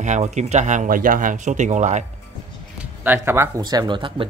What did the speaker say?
Hàng và kiểm tra hàng và giao hàng số tiền còn lại. Đây các bác cùng xem nội thất bên.